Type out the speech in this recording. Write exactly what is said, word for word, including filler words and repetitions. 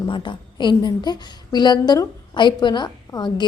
అనమాట. ఏంటంటే వీళ్ళందరూ అయిపోయిన.